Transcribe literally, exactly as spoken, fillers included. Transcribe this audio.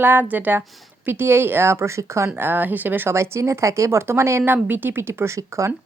যেটা পিটিআই প্রশিক্ষণ হিসেবে সবাই চিনে থাকে, বর্তমানে এর নাম বিটিপিটি প্রশিক্ষণ।